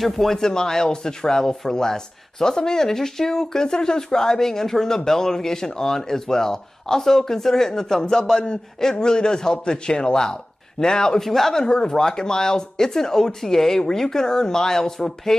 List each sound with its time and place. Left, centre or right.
0.0 s a man's voice: centre
11.6 s speech: centre